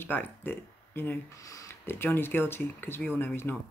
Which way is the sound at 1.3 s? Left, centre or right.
Left.